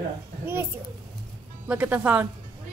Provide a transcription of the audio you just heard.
We miss you. Look at the phone.